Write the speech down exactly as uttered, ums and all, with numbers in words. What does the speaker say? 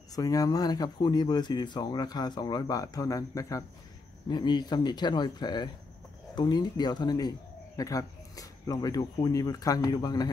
สวยงามมากนะครับ คู่นี้เบอร์ สี่สิบสอง ราคา สองร้อย บาทเท่านั้นนะครับ เนี่ยมีตำหนิแค่รอยแผล ตรงนี้นิดเดียวเท่านั้นเองนะครับ ลองไปดูคู่นี้ข้างนี้ดูบ้างนะฮะ